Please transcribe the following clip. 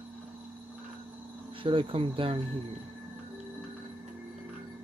Should I come down here?